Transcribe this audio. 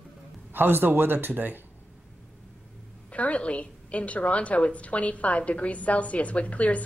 How's the weather today? Currently, in Toronto it's 25 degrees Celsius with clear.